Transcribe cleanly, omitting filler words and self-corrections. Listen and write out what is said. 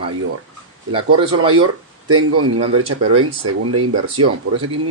Mayor. El acorde de sol mayor tengo en mi mano derecha, pero en segunda inversión. Por eso aquí es muy